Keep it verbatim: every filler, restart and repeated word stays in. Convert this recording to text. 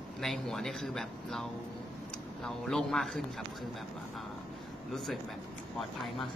ในหัวเนี่ยคือแบบเรา เราโล่งมากขึ้นครับ คือแบบว่ารู้สึกแบบปลอดภัยมากขึ้น.